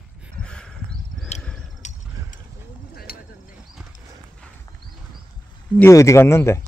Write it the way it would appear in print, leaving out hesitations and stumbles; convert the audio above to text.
니 어디 갔는데?